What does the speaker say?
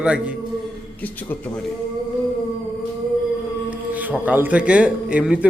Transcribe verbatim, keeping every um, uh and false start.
রাখি, কিচ্ছু করতে পারি। সকাল থেকে এমনিতে।